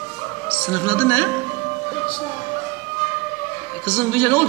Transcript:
Sınıfın adı ne? 3. Kızım büyüyünce ne